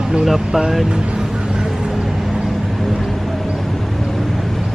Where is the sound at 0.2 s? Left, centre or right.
Centre.